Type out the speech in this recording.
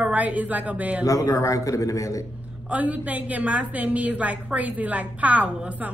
Right is like a ballad. Love a Girl Right could have been a ballad. Oh, you thinking My Say Me is like crazy, like power or something?